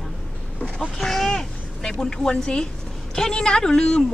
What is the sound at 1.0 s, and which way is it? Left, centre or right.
A woman's voice, centre.